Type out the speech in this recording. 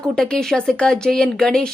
ಕೂಟಕ್ಕೆ ಶಾಸಕ ಜೆಎನ್ ಗಣೇಶ್.